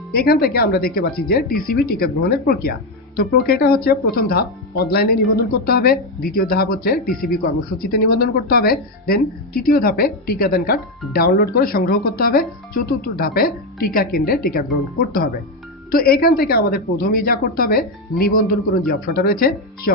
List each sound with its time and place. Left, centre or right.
0.1 s a woman's voice: left
15.9 s a woman's voice: left